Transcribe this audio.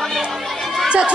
자,